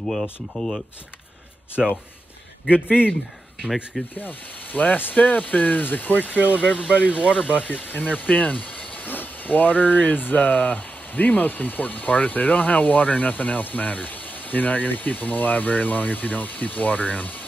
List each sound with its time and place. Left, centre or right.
0.0 s speech: centre
3.1 s speech: centre
4.2 s speech: left